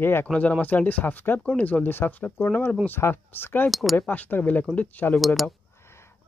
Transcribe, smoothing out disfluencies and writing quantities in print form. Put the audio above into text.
এখনও যারা আমার চ্যানেলটি সাবস্ক্রাইব করনি, জলদি সাবস্ক্রাইব করে নাও এবং সাবস্ক্রাইব করে পাশে থাকা বেল আইকনটি চালু করে দাও।